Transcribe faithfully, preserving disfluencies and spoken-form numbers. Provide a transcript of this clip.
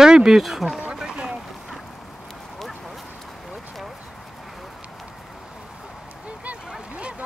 Very beautiful.